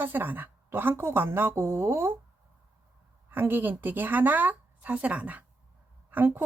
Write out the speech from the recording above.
사슬 하나, 또 한 코 건너고 한길긴뜨기 하나, 사슬 하나, 한 코.